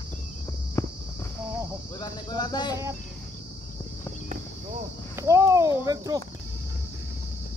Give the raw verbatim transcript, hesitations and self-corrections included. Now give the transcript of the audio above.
कोई बात नहीं, कोई बात नहीं। Oh, well throw.